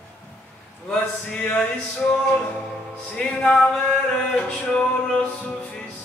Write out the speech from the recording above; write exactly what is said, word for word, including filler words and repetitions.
Vacía y sola, sin haber hecho lo suficiente.